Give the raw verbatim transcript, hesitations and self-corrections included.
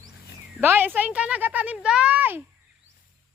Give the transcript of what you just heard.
Doy, isayin ka na gatanim, Doy!